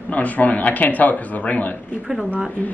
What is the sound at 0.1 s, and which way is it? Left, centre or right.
Speech, left.